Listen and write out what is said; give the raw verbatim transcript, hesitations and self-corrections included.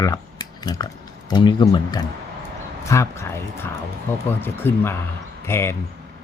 ลับนะครับ ตรงนี้ก็เหมือนกัน ภาพขายขาวเขาก็จะขึ้นมาแทน